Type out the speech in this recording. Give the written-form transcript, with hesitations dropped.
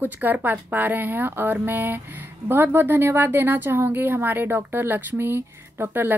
कुछ कर पा रहे हैं। और मैं बहुत बहुत धन्यवाद देना चाहूँगी हमारे डॉक्टर लक्ष्मी।